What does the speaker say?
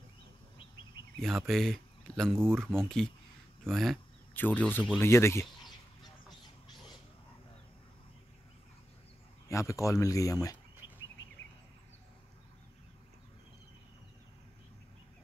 यहाँ पे लंगूर मोंकी जो हैं जोर जोर से बोल रहे हैं। ये देखिए यहाँ पे कॉल मिल गई हमें।